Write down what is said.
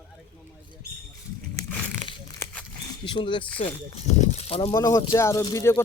কি সুন্দর দেখছেন, আমার মনে হচ্ছে আরো ভিডিও।